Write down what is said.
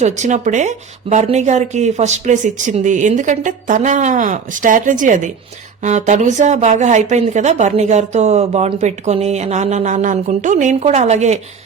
వచ్చినప్పుడే భరణి గారికి first place ఇచ్చింది. ఎందుకంటే తన స్ట్రాటజీ అది. తనూజ బాగా అయిపోయింది కదా భరణి గారితో బాండ్ పెట్టుకొని నాన్న నాన్న అనుకుంటూ, నేను కూడా అలాగే.